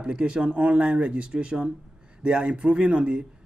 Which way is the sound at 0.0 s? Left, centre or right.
Right.